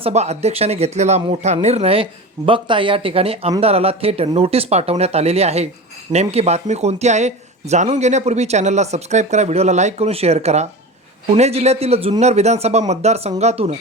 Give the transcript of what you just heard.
सभा अध्यक्षांनी घेतलेला मोठा निर्णय बघता या ठिकाणी आमदाराला थेट नोटीस पाठवण्यात आलेली आहे. नेमकी बातमी कोणती आहे जाणून घेण्यापूर्वी चॅनलला सबस्क्राईब करा, व्हिडिओला लाईक करून शेअर करा. पुणे जिल्ह्यातील जुन्नर विधानसभा मतदारसंघातून.